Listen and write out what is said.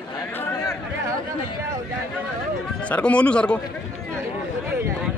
Sir को Monu sir को।